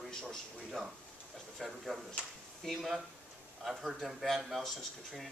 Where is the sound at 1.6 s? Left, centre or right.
Centre.